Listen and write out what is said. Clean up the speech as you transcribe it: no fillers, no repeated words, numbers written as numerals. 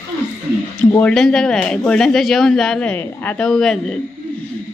गोल्डनचं जेवण झालंय, आता उगाच.